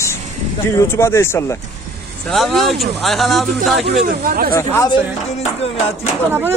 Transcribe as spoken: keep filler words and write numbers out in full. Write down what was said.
Gir YouTube'a da el salla. Selamünaleyküm. Ayhan abimi takip edin. Abi videonu izliyorum ya. TikTok.